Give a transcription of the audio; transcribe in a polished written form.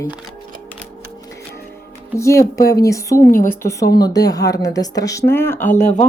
Є певні сумніви стосовно де гарне, де страшне, але вам.